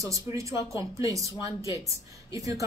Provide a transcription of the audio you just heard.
Or spiritual complaints one gets. If you can.